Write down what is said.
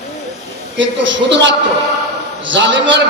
কিন্তু শুধুমাত্র জালিমের।